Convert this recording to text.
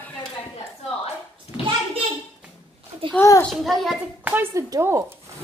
Go back outside. Yeah, we did. Oh, Chantel, you had to close the door.